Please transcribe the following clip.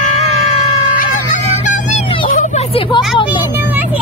Oh, masih mau komen. Ini masih.